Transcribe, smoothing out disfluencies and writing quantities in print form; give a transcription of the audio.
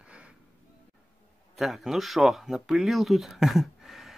Так, ну что, напылил тут.